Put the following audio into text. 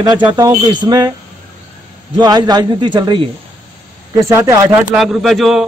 कहना चाहता हूं कि इसमें जो आज राजनीति चल रही है के साथ 8-8 लाख रुपए जो।